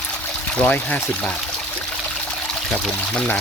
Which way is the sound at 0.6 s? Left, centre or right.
Left.